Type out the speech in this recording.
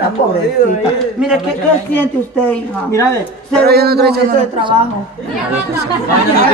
Pobrecita. Mire, ¿qué siente usted, hija? Mira, ve. Pero yo no estoy diciendo de trabajo.